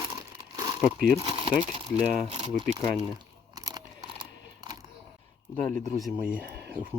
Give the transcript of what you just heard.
Папір, так, для випікання. Далі, друзі мої, в